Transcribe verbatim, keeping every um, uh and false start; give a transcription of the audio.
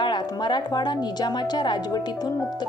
काळात मराठवाडा निजामाच्या राजवटीतून मुक्त.